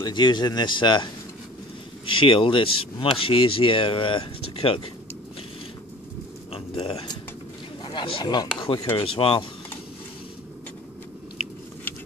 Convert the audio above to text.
Using this shield, it's much easier to cook, and it's a lot quicker as well.